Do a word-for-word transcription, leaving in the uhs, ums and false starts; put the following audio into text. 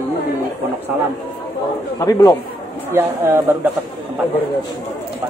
Ini di Pondok Salam. Tapi belum. Ya, eh, baru dapat tempat. Baru dapat tempat.